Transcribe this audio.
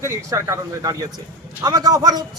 ঈর্ষার কারণ হয়ে দাঁড়িয়েছে। আমাকে অফার হচ্ছে।